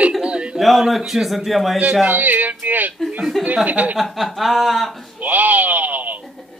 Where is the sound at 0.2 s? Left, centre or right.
Right.